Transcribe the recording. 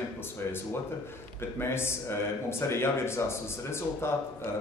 Pusi vai uz otru, bet mums arī jāvirzās uz rezultātu.